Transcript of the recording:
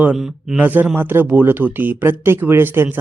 पण नजर मात्र बोलत होती. प्रत्येक वेळेस त्यांचा.